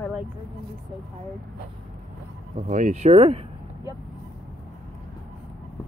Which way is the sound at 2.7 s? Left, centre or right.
Right.